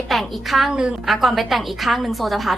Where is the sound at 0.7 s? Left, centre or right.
Centre.